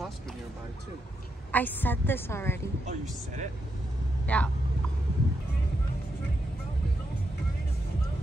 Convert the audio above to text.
Costco nearby too. I said this already. Oh, you said it? Yeah.